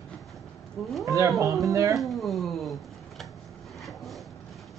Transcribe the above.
Is there a bomb in there? Ooh.